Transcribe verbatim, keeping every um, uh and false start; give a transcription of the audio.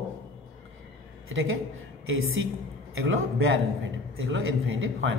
এটাকে এই সিক, এগুলো বেয়ার ইনফিনিটিভ, এগুলো ইনফিনিটিভ হয় না।